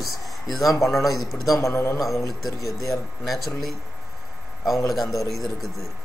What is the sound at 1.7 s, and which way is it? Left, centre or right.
Speech, left.